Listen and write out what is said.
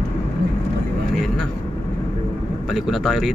Uy, maliwanag. Ayan na. Balik ko na tayo rito.